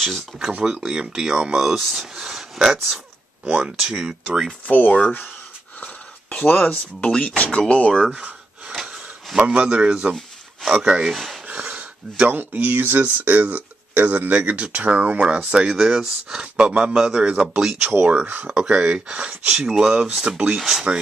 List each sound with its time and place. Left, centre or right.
0.0 s speech: centre
0.7 s speech: centre
4.6 s speech: left
6.3 s speech: left
8.1 s gasp: right
9.5 s speech: right
11.4 s a sound: right
12.3 s speech: right
13.0 s speech: right
18.2 s speech: right
18.5 s speech: centre
20.2 s speech: right
20.5 s speech: centre